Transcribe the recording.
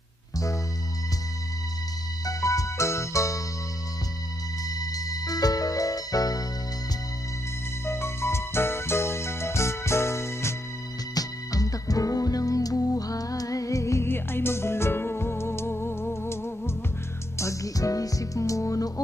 Ang takbo ng buhay ay magulo. Pag-iisip mo noon.